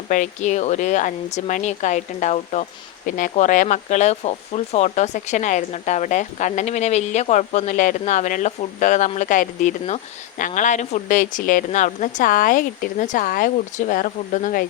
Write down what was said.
അപ്പോഴേക്ക് ഒരു 5 മണിയൊക്കെ ആയിട്ടുണ്ടാവും കേട്ടോ. പിന്നെ കുറേ മക്കൾ full photo section ആയിരുന്നു കേട്ടോ അവിടെ. കണ്ണന് പിന്നെ വലിയ കുഴപ്പമൊന്നുമില്ലായിരുന്നു. അവനുള്ള ഫുഡൊക്കെ നമ്മൾ കരുതിയിരുന്നു. ഞങ്ങളാരും ഫുഡ് കഴിച്ചില്ലായിരുന്നു. അവിടുന്ന് ചായ കിട്ടിയിരുന്നു. ചായ കുടിച്ച് വേറെ ഫുഡൊന്നും കഴിച്ചില്ല.